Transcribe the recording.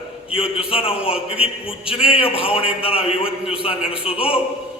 ಇವತ್ತು ದಿವಸ ನಾವು ಅಗದಿ ಪೂಜನೀಯ ಭಾವನೆಯಿಂದ ನಾವು ಇವತ್ತಿನ ದಿವಸ ನೆನೆಸೋದು.